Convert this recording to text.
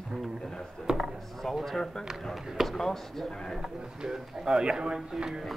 Solitaire effect. Its cost. Yeah. Going to.